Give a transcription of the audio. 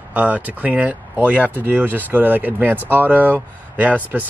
To clean it, all you have to do is just go to like Advance Auto. They have specific